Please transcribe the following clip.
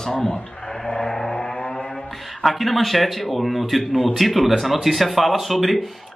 À moto. Aqui na manchete, ou no título dessa notícia, fala sobre